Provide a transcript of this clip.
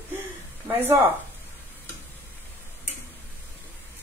Mas, ó.